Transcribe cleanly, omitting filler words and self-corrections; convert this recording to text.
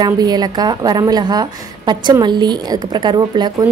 கிராம்பு, ஏலக்காய், வரமிளகாய், பச்சை மல்லி, அதுக்கப்புறம் கருவேப்பிலை,